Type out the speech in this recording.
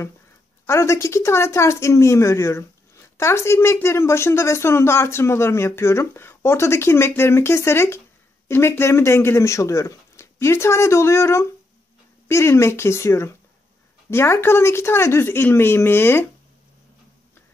Aradaki iki tane ters ilmeğimi örüyorum. Ters ilmeklerin başında ve sonunda artırmalarımı yapıyorum. Ortadaki ilmeklerimi keserek ilmeklerimi dengelemiş oluyorum. Bir tane doluyorum. Bir ilmek kesiyorum. Diğer kalan iki tane düz ilmeğimi